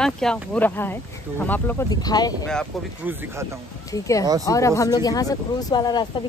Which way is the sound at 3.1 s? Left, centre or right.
Centre.